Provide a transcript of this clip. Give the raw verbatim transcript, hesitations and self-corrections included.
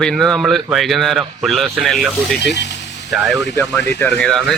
അപ്പൊ ഇന്ന് നമ്മൾ വൈകുന്നേരം പിള്ളേഴ്സിനെല്ലാം കൂട്ടിയിട്ട് ചായ കുടിക്കാൻ വേണ്ടിയിട്ട് ഇറങ്ങിയതാണ്.